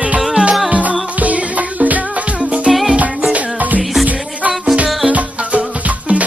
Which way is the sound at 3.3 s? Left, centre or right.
Right.